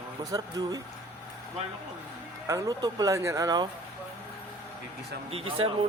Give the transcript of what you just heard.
Masarap, Joey. Ang luto pala niyan, ano? Gigisa mo. Gigisa mo.